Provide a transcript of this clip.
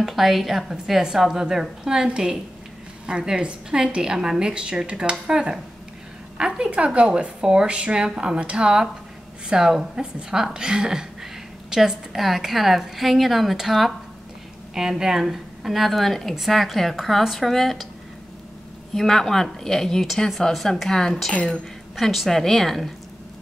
Plate up of this, although there are plenty, or there's plenty of my mixture to go further. I think I'll go with 4 shrimp on the top. So this is hot. Just kind of hang it on the top, and then another one exactly across from it. You might want a utensil of some kind to punch that in.